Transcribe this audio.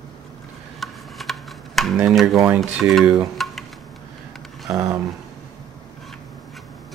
And then you're going to